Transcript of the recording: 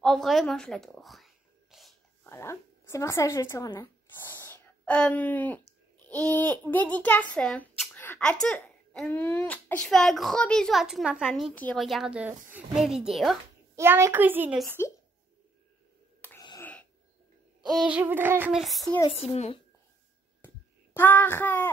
En vrai, moi je l'adore. Voilà. C'est pour ça que je tourne. Et dédicace à tout. Je fais un gros bisou à toute ma famille qui regarde mes vidéos. Et à mes cousines aussi. Et je voudrais remercier aussi mon parrain.